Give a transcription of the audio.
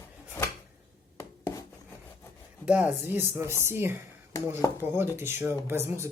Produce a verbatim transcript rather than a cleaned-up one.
Да, звісно, всі можуть погодитися, що без музики.